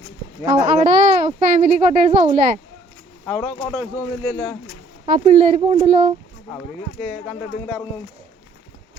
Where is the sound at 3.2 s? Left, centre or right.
Centre.